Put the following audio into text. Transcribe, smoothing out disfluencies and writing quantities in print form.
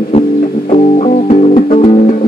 (no speech)